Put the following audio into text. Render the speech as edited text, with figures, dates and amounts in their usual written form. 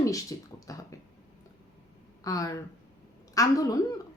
নিশ্চিত করতে হবে। আর আন্দোলন।